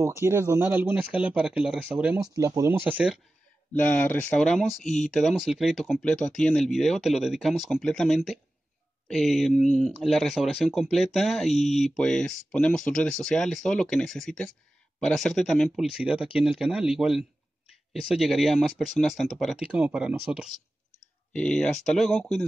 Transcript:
Quieres donar alguna escala para que la restauremos, la podemos hacer, la restauramos y te damos el crédito completo a ti en el video, te lo dedicamos completamente. La restauración completa y pues ponemos tus redes sociales, todo lo que necesites para hacerte también publicidad aquí en el canal. Igual eso llegaría a más personas tanto para ti como para nosotros. Hasta luego, cuídense.